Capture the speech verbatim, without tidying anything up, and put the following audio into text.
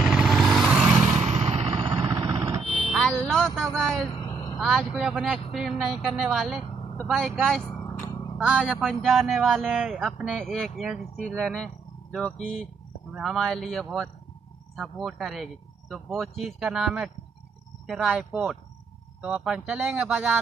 Hello तो guys, आज कोई अपने एक्सपेरिमेंट नहीं करने वाले। तो भाई गाइस आज अपन जाने वाले हैं अपने एक ऐसी चीज़ लेने जो कि हमारे लिए बहुत सपोर्ट करेगी। तो वो चीज़ का नाम है ट्राइपॉड। तो अपन चलेंगे बाजार।